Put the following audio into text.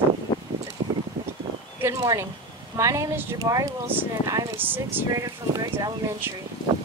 Good morning. My name is Jabari Wilson, and I'm a sixth grader from Griggs Elementary.